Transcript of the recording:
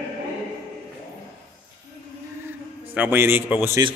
Tem uma banheirinha aqui pra vocês.